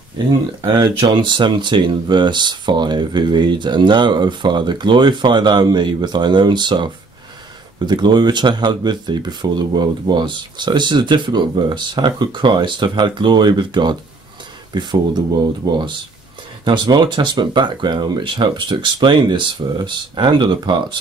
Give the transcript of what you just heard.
In John 17 verse 5 we read, "And now, O Father, glorify thou me with thine own self, with the glory which I had with thee before the world was." So this is a difficult verse. How could Christ have had glory with God before the world was? Now, some Old Testament background which helps to explain this verse and other parts